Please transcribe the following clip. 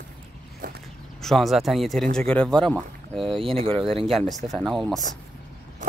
Şu an zaten yeterince görev var ama yeni görevlerin gelmesi de fena olmaz.